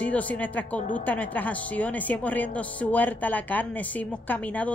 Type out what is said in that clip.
Si nuestras conductas, nuestras acciones, si hemos riendo suerte a la carne, si hemos caminado.